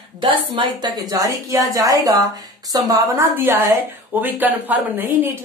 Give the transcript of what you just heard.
10 मई तक जारी किया जाएगा, संभावना दिया है, वो भी कंफर्म नहीं नीट।